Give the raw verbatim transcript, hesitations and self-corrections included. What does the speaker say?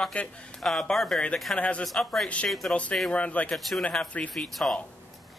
Uh, barberry that kind of has this upright shape that'll stay around like a two and a half, three feet tall.